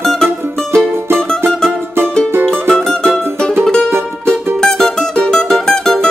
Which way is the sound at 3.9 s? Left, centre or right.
Right.